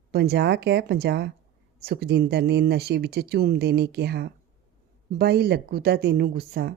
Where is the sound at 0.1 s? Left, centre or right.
Right.